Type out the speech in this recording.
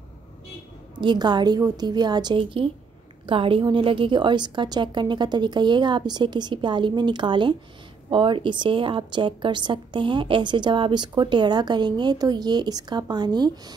ये गाढ़ी होती हुई आ जाएगी, गाढ़ी होने लगेगी। और इसका चेक करने का तरीका ये है कि आप इसे किसी प्याली में निकालें और इसे आप चेक कर सकते हैं। ऐसे जब आप इसको टेढ़ा करेंगे तो ये इसका पानी